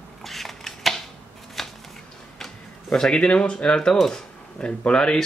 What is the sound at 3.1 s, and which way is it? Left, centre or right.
Speech, left.